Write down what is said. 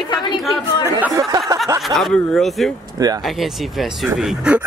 How many people are I'll be real with you. Yeah. I can't see past 2 feet.